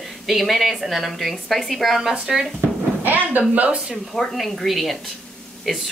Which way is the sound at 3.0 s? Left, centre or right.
Right.